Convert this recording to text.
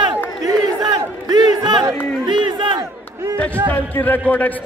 Diesel, diesel, diesel. Textile की record.